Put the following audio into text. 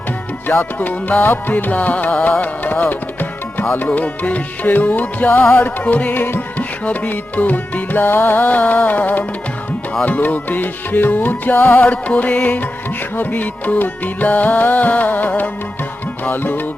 যাতনা পেলাম, ভালোবেসে উজাড় করে সবই তো দিলাম, ভালোবেসে উজাড় করে সবই তো দিলাম, ভালো।